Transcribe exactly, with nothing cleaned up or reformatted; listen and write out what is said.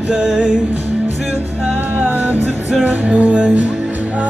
Day to have to turn away.